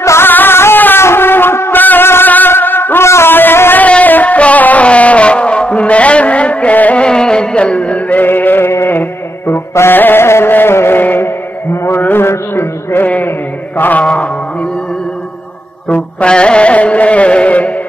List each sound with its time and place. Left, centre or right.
0.2 s music: left
3.8 s a sound: left
7.1 s music: centre; by 11.0 s left
11.0 s mantra: left
13.7 s mantra: left
14.0 s mantra: left
15.9 s music: centre